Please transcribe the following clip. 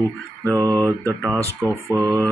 the task of